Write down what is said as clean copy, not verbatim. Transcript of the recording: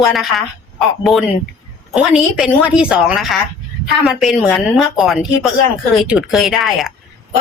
นะคะ ออกบน งวดนี้เป็นงวดที่สองนะคะ ถ้ามันเป็นเหมือนเมื่อก่อนที่ป้าเอื้องเคยจุดเคยได้อะ